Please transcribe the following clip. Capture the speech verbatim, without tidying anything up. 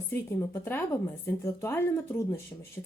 Освітніми потребами, з інтелектуальними труднощами, з.